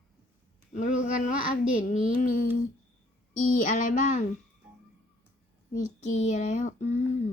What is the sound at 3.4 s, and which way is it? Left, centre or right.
Speech, left.